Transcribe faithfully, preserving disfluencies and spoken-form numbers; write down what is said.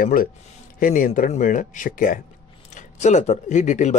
हे नियंत्रण मिळणं शक्य आहे. चला तर ही डिटेल.